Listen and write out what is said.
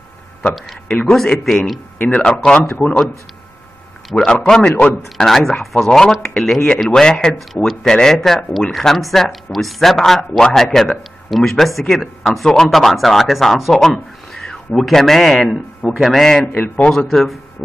طب الجزء الثاني ان الأرقام تكون odd، والأرقام ال odd أنا عايز احفظها لك اللي هي الواحد والثلاثة والخمسة والسبعة وهكذا، ومش بس كده، and so on طبعا، 7 9 and so on، وكمان ال positive.